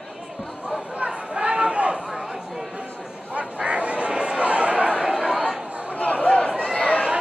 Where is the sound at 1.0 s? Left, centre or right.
Right.